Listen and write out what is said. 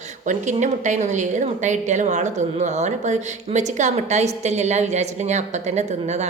ഓനിക്ക് ഇന്ന മുട്ടായി എന്നൊന്നുമില്ല, ഏത് മുട്ടായി കിട്ടിയാലും ആൾ തിന്നു. അവനപ്പോൾ ഉമ്മച്ചിക്ക് ആ മിഠായി ഇഷ്ടമില്ലല്ലോ വിചാരിച്ചിട്ട് ഞാൻ അപ്പം തന്നെ തിന്നതാണ്.